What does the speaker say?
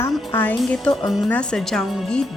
राम आएंगे तो अंगना सजाऊंगी.